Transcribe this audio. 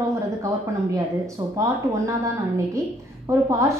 Cover பண்ண முடியாது. So part 1 தான் நான் இன்றைக்கி ஒரு பார்ஷியல்.